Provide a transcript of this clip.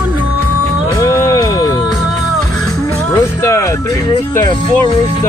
Oh. Rooster, three rooster, four rooster.